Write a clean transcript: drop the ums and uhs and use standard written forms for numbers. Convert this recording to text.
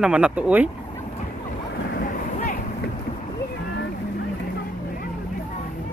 Naman na to, uy.